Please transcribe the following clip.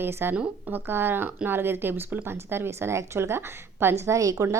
వేసాను. ఒక 4-5 టేబుల్ స్పూన్లు పంచదార వేసాను. యాక్చువల్గా పంచదార వేయకుండా.